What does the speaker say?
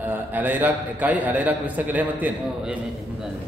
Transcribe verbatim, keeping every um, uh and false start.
ඇල ඉරක් එකයි ඇල ඉරක් විස්ස කියලා එහෙම තියෙනවා. ඔව්, එහෙම එහෙම.